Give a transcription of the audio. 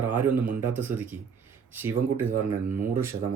ആരും ഒന്നും മിണ്ടാത്ത സ്ഥിതിക്ക് ശിവൻകുട്ടി സാറിന് 100%